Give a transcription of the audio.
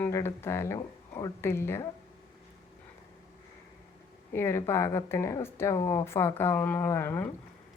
എടുത്താലും ഒട്ടില്ല. ഈ ഒരു പാകത്തിന് സ്റ്റൗ ഓഫാക്കാവുന്നതാണ്.